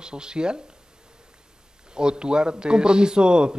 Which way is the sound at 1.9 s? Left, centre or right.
Right.